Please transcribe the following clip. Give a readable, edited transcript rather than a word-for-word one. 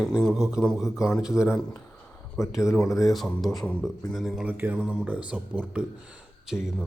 നിങ്ങൾക്കൊക്കെ നമുക്ക് കാണിച്ചു തരാൻ പറ്റിയതിൽ വളരെ സന്തോഷമുണ്ട്. പിന്നെ നിങ്ങളൊക്കെയാണ് നമ്മുടെ സപ്പോർട്ട് ചെയ്യുന്നത്.